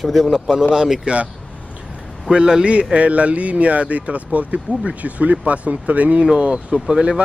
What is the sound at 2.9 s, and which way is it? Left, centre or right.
Speech, right.